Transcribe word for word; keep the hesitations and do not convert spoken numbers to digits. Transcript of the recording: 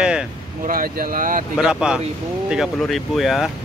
Murah aja lah, Berapa? tiga puluh ribu. tiga puluh ribu ya.